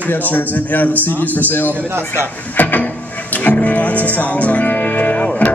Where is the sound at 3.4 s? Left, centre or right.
Left.